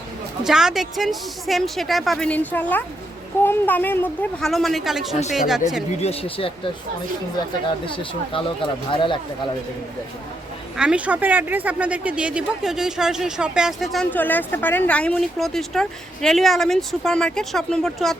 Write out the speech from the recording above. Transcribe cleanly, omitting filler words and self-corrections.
যা দেখছেন সেম সেটাই পাবেন ইনশাল্লাহ। কম দামের মধ্যে ভালো মানের কালেকশন পেয়ে যাচ্ছেন। ভিডিও শেষে একটা অনেক সুন্দর একটা কালার দিচ্ছে, শেষে কালো কালার, ভাইরাল একটা কালার এটা কিন্তু দেখেন। আমি শপের অ্যাড্রেস আপনাদেরকে দিয়ে দিব, কেউ যদি সরাসরি শপে আসতে চান চলে আসতে পারেন। Rahimoni cloth store, railway Alamin super market, shop number 74।